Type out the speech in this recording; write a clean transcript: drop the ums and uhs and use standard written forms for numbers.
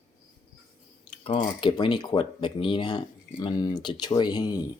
ก็เก็บไว้ในขวดแบบนี้นะฮะ มันจะช่วยให้